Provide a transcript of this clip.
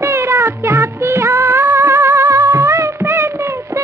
तेरा क्या किया, मैंने।